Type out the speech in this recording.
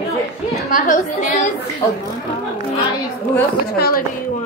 My hostesses. Oh. Who else? Which color do you want?